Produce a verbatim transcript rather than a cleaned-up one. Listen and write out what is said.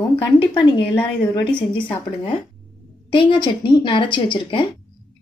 கண்டிப்பாக நீங்கள் எல்லாரும் இதை ஒரு வாட்டி செஞ்சு சாப்பிடுங்க. தேங்காய் சட்னி நான் அரைச்சி வச்சுருக்கேன்.